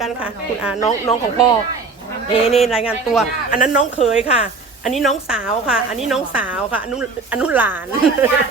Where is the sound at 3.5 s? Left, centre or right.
Left.